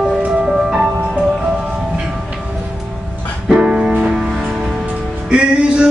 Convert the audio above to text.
이제.